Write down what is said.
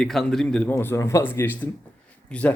Kandırayım dedim ama sonra vazgeçtim. Güzel.